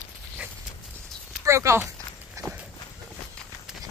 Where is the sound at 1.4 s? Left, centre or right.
Right.